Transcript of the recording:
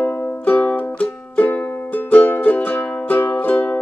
(no speech)